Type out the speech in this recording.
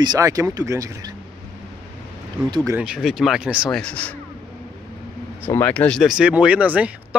Isso. Ah, aqui é muito grande, galera. Muito grande. Deixa eu ver que máquinas são essas. São máquinas de, deve ser moedas, hein?